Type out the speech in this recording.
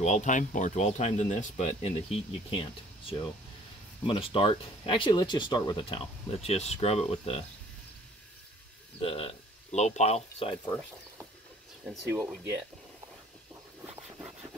Dwell time, more dwell time than this, but in the heat you can't. So I'm going to start, actually let's just start with a towel. Let's just scrub it with the low pile side first and see what we get.